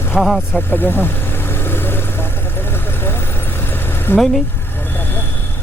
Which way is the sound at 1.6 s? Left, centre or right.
Left.